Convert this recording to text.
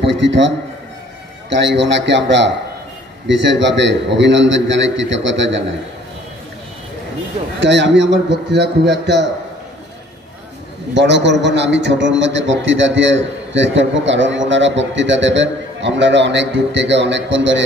উপস্থিত হন, তাই ওনাকে আমরা বিশেষভাবে অভিনন্দন জানাই, কৃতজ্ঞতা জানাই। তাই আমি আমার বক্তৃতা খুব একটা বড় করব না, আমি ছোটোর মধ্যে বক্তৃতা দিয়ে শেষ করবো, কারণ ওনারা বক্তৃতা দেবেন, আপনারা অনেক দূর থেকে অনেকক্ষণ ধরে।